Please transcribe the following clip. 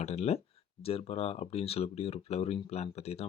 கார்டனில் ஜெர்பரா அப்படின்னு சொல்லக்கூடிய ஒரு ஃப்ளவரிங் பிளான்ட் பற்றி தான்.